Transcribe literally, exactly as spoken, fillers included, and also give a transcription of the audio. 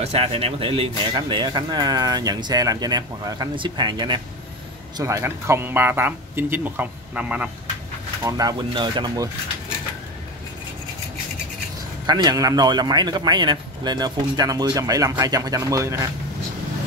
Ở xa thì anh em có thể liên hệ Khánh để Khánh nhận xe làm cho anh em, hoặc là Khánh ship hàng cho anh em. Số điện thoại Khánh không ba tám chín chín một không năm ba năm. Honda Winner một trăm năm mươi. Khánh nhận làm nồi làm máy, nó cấp máy nha anh em, lên full một trăm năm mươi, một trăm bảy mươi lăm, hai trăm, hai trăm năm mươi nè ha.